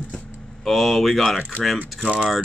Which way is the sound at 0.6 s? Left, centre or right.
Centre.